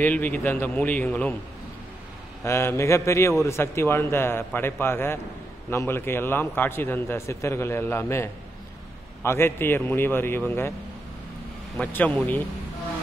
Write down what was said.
வேள்விக்கு தந்த மூலிகைகளும் மிகப்பெரிய ஒரு சக்தி வாழ்ந்த படைப்பாக நம்மளுக்கு எல்லாம் காட்சி தந்த சித்தர்கள் எல்லாமே அகத்தியர் முனிவர், இவங்க மச்சமுனி.